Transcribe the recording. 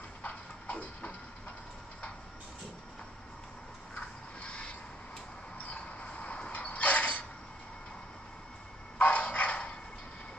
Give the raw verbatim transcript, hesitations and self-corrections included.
(no speech)